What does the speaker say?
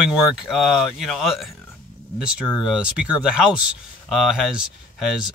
Work, Mr. Speaker of the House has